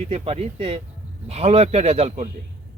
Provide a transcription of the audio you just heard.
দিতে পারি তে ভালো একটা রেজাল্ট করবে।